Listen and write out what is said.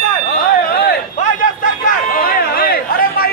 भाजप सरकार. अरे.